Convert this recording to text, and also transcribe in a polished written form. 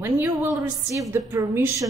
When you will receive the permission